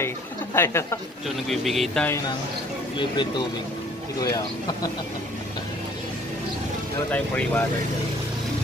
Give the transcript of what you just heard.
So nagbibigay tayo ng libre tubig. Si Kuya. Meron tayong free water dyan.